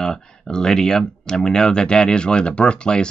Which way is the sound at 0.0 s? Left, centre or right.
Left.